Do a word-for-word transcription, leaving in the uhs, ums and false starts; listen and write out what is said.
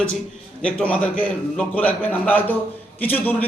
যে একটু আমাদেরকে লক্ষ্য রাখবেন। আমরা হয়তো কিছু দুর্নীতি।